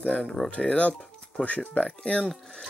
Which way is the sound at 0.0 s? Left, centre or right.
Left.